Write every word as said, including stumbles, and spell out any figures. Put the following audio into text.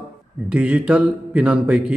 Digital पिनांपैकी.